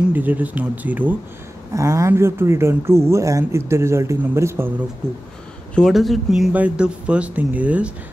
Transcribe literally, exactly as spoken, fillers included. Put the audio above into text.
Digit is not zero, and we have to return true, and if the resulting number is power of two. So what does it mean by the first thing is